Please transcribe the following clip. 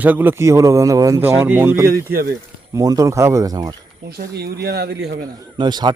শাকগুলো কি হলো বলেন তো? আমার মন ইউরিয়া দিতে হবে। মন টন খারাপ হয়ে গেছে আমার। পুঁইশাকে ইউরিয়া না দিলে হবে না। না, ওই সার।